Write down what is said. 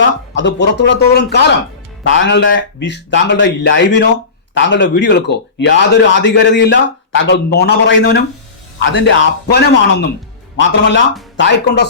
അത് പുറത്തുവിടാത്തോളം കാലം താങ്കളുടെ ലൈവിനോ താങ്കളുടെ വീഡിയോകൾക്കോ യാതൊരു ആധികാരികതയില്ല. താങ്കൾ നുണ പറയുന്നവനും അതിന്റെ അപ്പനുമാണെന്നും മാത്രമല്ല തായ്ക്കൊണ്ടോ.